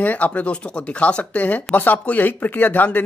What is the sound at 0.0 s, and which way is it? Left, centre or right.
Speech, left.